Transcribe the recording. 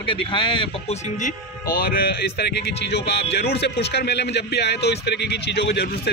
के दिखाएं पप्पू सिंह जी। और इस तरीके की चीज़ों का आप ज़रूर से पुष्कर मेले में जब भी आए तो इस तरीके की चीज़ों को ज़रूर से।